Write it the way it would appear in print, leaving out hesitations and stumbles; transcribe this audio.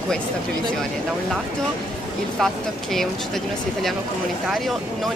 Questa previsione, da un lato il fatto che un cittadino sia italiano comunitario non